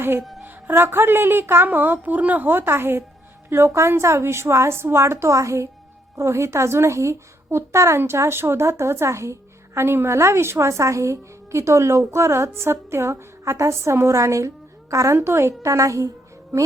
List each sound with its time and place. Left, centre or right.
0.2 s speech: centre
0.4 s a woman's voice: right